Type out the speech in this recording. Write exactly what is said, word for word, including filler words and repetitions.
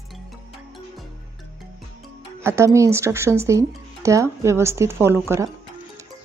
आता मी इन्स्ट्रक्शन्स देईन, त्या व्यवस्थित फॉलो करा.